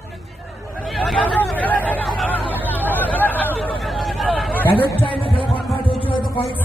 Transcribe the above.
Added টাইমে খেলা convert হয়েছে হয়তো কয়েক।